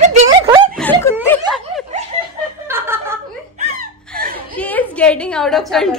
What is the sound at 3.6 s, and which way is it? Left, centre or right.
Laughter, right.